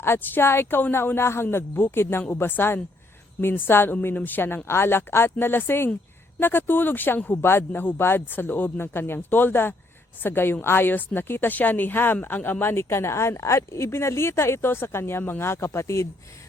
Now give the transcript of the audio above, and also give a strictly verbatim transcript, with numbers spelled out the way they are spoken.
At siya ay kauna-unahang nagbukid ng ubasan. Minsan uminom siya ng alak at nalasing. Nakatulog siyang hubad na hubad sa loob ng kanyang tolda. Sa gayong ayos, nakita siya ni Ham, ang ama ni Kanaan, at ibinalita ito sa kanyang mga kapatid.